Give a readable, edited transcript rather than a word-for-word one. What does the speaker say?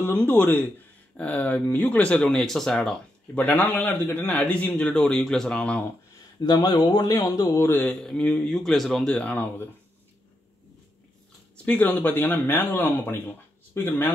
அதுலேருந்து ஒரு யூக்லைசர் ஒன்று எக்ஸஸ் ஆட் ஆகும். இப்போ டெனான்லாம் எடுத்துக்கிட்டிங்கன்னா அடிசின்னு சொல்லிட்டு ஒரு யூக்லைசர் ஆன் ஆகும். இந்த மாதிரி ஒவ்வொன்றிலையும் வந்து ஒவ்வொரு யூக்லைசர் வந்து ஆன் ஆகுது. ஸ்பீக்கர் வந்து பார்த்திங்கன்னா மேனுவலாக நம்ம பண்ணிக்கலாம். ஸ்பீக்கர்.